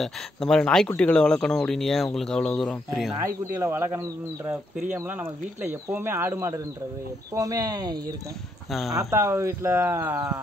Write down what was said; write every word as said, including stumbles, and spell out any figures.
இந்த மாதிரி நாய்க்குட்டிகளை வளர்க்கணும் அப்படின்னு ஏன் உங்களுக்கு அவ்வளோ தூரம் பிரியம்? நாய்க்குட்டிகளை வளர்க்கணுன்ற பிரியம்லாம் நம்ம வீட்டில் எப்போவுமே ஆடு மாடுன்றது எப்போவுமே இருக்கும். ஆத்தா வீட்டில்.